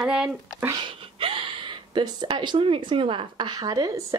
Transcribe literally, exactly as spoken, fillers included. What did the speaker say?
And then this actually makes me laugh. I had it